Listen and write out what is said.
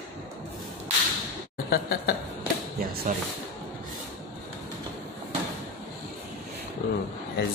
Yeah, sorry. As